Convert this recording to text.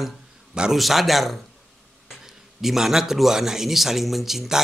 Baru sadar di mana kedua anak ini saling mencintai.